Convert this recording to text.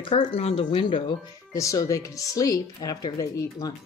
The curtain on the window is so they can sleep after they eat lunch.